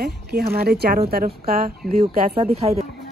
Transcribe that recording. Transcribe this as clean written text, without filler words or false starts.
कि हमारे चारों तरफ का व्यू कैसा दिखाई दे।